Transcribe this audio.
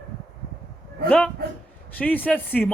Да? 67.